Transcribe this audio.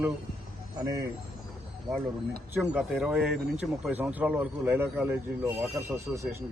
అని వాళ్ళు నిత్యం గత 25 నుంచి 30 సంవత్సరాల వరకు లయోలా కాలేజీలో వాకర్స్ అసోసియేషన్.